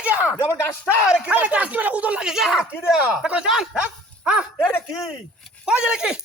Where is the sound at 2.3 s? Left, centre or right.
Centre.